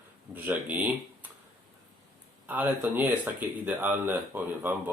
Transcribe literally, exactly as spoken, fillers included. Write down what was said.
Brzegi. Ale to nie jest takie idealne, powiem Wam, bo